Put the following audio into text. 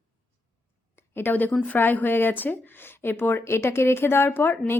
এটাও দেখুন ফ্রাই হয়ে গেছে। এরপর এটাকে রেখে দেওয়ার পর।